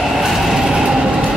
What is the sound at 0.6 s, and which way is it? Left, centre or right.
Train, centre.